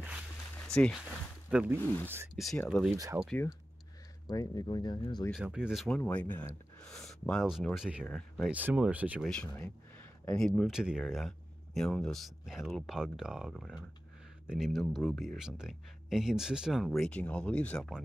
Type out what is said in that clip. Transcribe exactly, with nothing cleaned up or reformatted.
See, the leaves, you see how the leaves help you? Right? You're going down here, the leaves help you. This one white man, miles north of here, right? Similar situation, right? And he'd moved to the area, you know, those, they had a little pug dog or whatever. They named him Ruby or something. And he insisted on raking all the leaves up one